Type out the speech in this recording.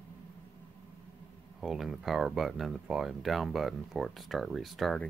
Holding the power button and the volume down button for it to start restarting.